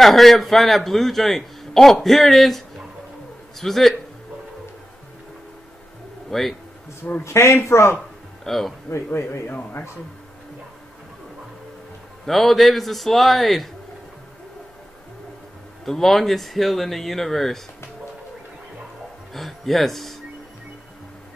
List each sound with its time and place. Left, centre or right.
0.0 s a man's voice: centre
6.3 s a man's voice: centre
7.2 s a man's voice: left
8.5 s a man's voice: centre
8.9 s speech: left
12.3 s a man's voice: centre
15.8 s a man's voice: centre
19.3 s a man's voice: centre